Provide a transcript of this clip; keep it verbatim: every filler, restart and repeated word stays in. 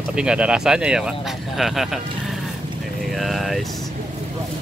Tapi nggak ada rasanya ya, Pak. Nih guys.